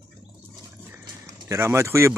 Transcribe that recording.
Die ramme het goeie.